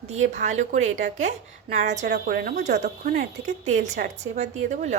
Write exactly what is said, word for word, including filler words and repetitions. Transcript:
দিয়ে ভালো করে এটাকে নাড়াচাড়া করে নেবো যতক্ষণ এর থেকে তেল ছাড়ছে। এবার দিয়ে দেবো।